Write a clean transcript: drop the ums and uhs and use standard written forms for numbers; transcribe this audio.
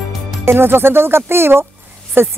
En nuestro centro educativo se